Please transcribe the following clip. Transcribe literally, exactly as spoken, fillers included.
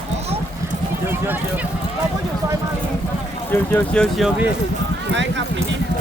เชียวเชียวเชียว เราก็อยู่ซอยมาลี เชียวเชียวเชียวเชียวพี่ ไปครับดี